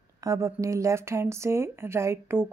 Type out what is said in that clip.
अब अपने left hand से राइट टो।